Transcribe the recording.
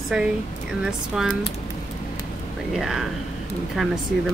Say in this one. But yeah, you can kind of see the